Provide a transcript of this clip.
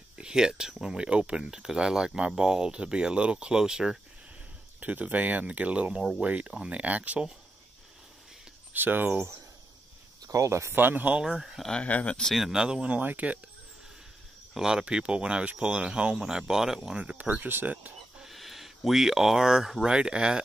Hit when we opened, because I like my ball to be a little closer to the van to get a little more weight on the axle. So it's called a Funhauler. I haven't seen another one like it. A lot of people, when I was pulling it home when I bought it, wanted to purchase it. We are right at